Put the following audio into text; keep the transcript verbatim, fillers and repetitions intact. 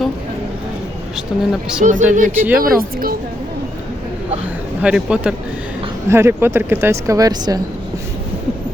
Штани написано дев'ять євро. Гаррі Поттер. Гаррі Поттер китайська версія.